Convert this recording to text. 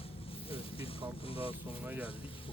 Evet, bir kampın daha sonuna geldik.